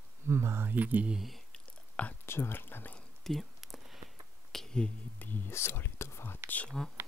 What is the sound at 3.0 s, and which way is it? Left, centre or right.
Whispering, centre.